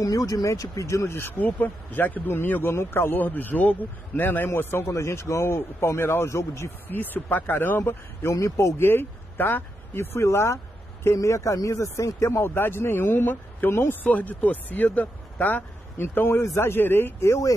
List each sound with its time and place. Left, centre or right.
0.0 s speech: left
1.4 s a man's voice: left
6.9 s a man's voice: left
11.1 s a man's voice: left
14.0 s speech: left